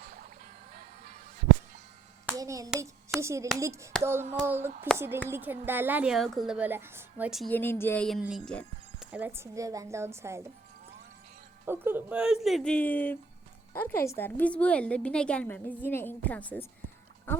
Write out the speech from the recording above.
Yenildik, şişirildik, dolma olduk, pişirildik. Hani derler ya okulda böyle maçı yenince, yenilince. Evet, şimdi ben de onu söyledim. Okulumu özledim. Arkadaşlar, biz bu elde 1000'e gelmemiz yine imkansız. Ama